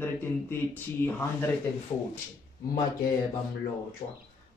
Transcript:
130, 140. Mageba Mlotshwa.